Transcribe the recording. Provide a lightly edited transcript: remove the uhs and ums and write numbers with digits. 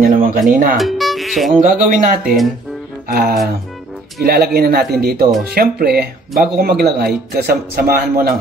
Niya naman kanina. So, ang gagawin natin, ilalagay na natin dito. Siyempre, bago ko maglagay, samahan mo ng